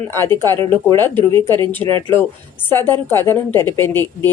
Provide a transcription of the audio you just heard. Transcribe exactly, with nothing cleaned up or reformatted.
అధికారులు కూడా ధృవీకరించినట్లు సదరు కథనం తెలిపింది.